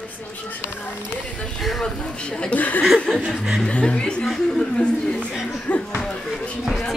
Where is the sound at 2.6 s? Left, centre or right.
Left.